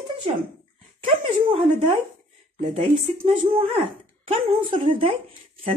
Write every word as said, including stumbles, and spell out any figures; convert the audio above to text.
الجمع. كم مجموعة لدي؟ لدي ست مجموعات. كم عنصر لدي؟